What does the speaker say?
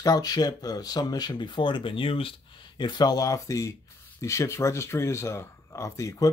Scout ship, some mission before it had been used. It fell off the ship's registry as off the equipment.